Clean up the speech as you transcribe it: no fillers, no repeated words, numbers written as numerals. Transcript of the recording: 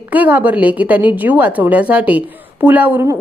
इतके घाबरले की त्यांनी जीव वाचवण्यासाठी पुलावरून.